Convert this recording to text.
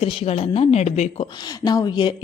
ಕೃಷಿಗಳನ್ನು ನೆಡಬೇಕು. ನಾವು.